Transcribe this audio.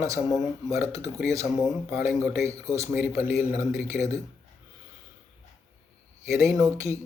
சம்பவம், வருத்தத்துக்குரிய சம்பவம் பாளையங்கோட்டை ரோஸ்மேரி பள்ளியில் நடந்திருக்கிறது. எதை நோக்கி